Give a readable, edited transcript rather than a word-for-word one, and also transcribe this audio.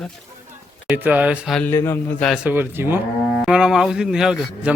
એ તો આવે સાલ લઈને અમને જાય છે વર્જીમાં. મારામાં આવશે જ નહીં આવતો.